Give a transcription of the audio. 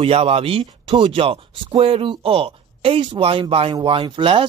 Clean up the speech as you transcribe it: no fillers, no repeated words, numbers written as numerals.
ရပါပြီ။ထို့ကြောင့် square root of xy by y plus